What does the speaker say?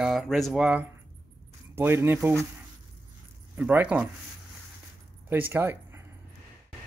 Reservoir, bleeder nipple, and brake line. Piece of cake.